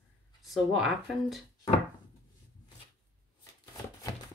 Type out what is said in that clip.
So what happened?